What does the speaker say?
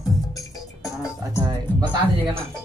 हाँ, अच्छा बता दीजिएगा ना।